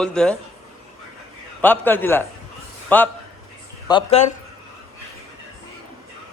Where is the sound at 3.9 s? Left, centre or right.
Centre.